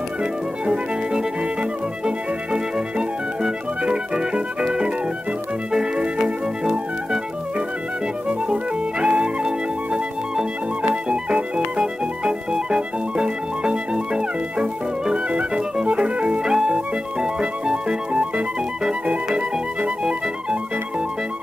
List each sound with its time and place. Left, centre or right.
0.2 s music: right
5.7 s organ: centre
9.0 s music: right
19.8 s music: right